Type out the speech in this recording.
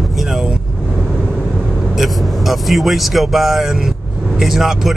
You know, if a few weeks go by and he's not put